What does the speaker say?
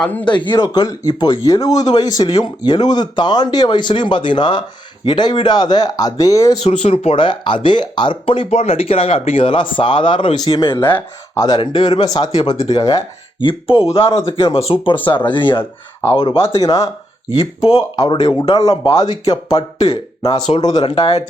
அந்த ஹீரோக்கள் இப்போ 70 வயசுலையும் 70 தாண்டிய வயசுலையும் பார்த்தீங்கன்னா இடைவிடாத அதே சுறுசுறுப்போட அதே அர்ப்பணிப்போட நடிக்கிறாங்க அப்படிங்கிறதெல்லாம் சாதாரண விஷயமே இல்லை. அதை ரெண்டு பேருமே சாத்தியப்படுத்திட்டு இருக்காங்க. இப்போ உதாரணத்துக்கு நம்ம சூப்பர் ஸ்டார் ரஜினிகாந்த் அவர் பார்த்தீங்கன்னா இப்போ அவருடைய உடல்நலம் பாதிக்கப்பட்டு, நான் சொல்கிறது 2000.